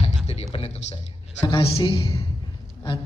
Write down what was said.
Itu dia penutup saya. Terima kasih.